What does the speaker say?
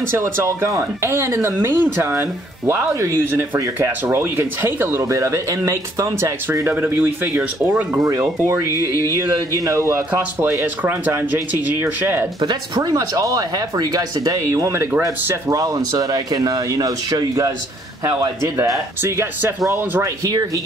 Until it's all gone. And in the meantime, while you're using it for your casserole, you can take a little bit of it and make thumbtacks for your WWE figures or a grill, or you know, cosplay as Crime Time, JTG, or Shad. But that's pretty much all I have for you guys today. You want me to grab Seth Rollins so that I can, you know, show you guys how I did that. So you got Seth Rollins right here. He